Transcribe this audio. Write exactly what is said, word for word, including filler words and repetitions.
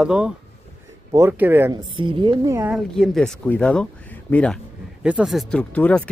Porque vean, si viene alguien descuidado, mira, estas estructuras que